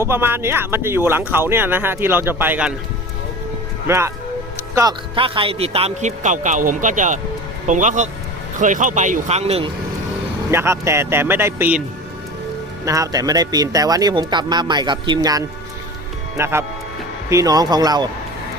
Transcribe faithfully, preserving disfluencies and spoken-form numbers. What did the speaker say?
ประมาณเนี้ยมันจะอยู่หลังเขาเนี่ยนะฮะที่เราจะไปกัน นะฮะ ก็ถ้าใครติดตามคลิปเก่าๆผมก็จะผมก็เคยเข้าไปอยู่ครั้งหนึ่ง นะครับ แต่แต่ไม่ได้ปีน นะครับ แต่ไม่ได้ปีนแต่วันนี้ผมกลับมาใหม่กับทีมงาน นะครับ พี่น้องของเรา